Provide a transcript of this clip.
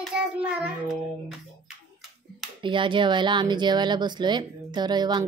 या जेवायला, आम्ही जेवायला बसलोय. तर वांग.